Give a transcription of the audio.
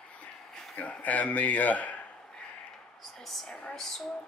Yeah, and the... Is that a samurai sword?